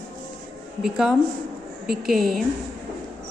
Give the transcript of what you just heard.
Become, became.